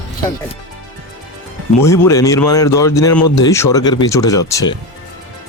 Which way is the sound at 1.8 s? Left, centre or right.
Centre.